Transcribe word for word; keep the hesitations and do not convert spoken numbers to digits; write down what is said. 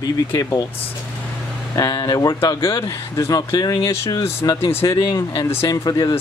B B K bolts. And it worked out good. There's no clearing issues, nothing's hitting, and the same for the other